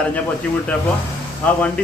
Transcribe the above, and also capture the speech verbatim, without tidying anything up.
കരഞ്ഞപ്പോൾ ഒച്ചമുട്ടപ്പോൾ ആ വണ്ടി.